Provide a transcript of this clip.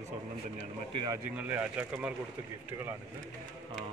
സ്വർണം തന്നെയാണ്. മറ്റ് രാജ്യങ്ങളിലെ രാജാക്കന്മാർ കൊടുത്ത ഗിഫ്റ്റുകളാണിത്.